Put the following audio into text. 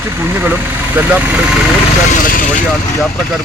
കുഞ്ഞുങ്ങളും ഇതെല്ലാം ഇവിടെ ഓടിച്ചാടി നടക്കുന്ന വഴിയാണ്. യാത്രക്കാർ.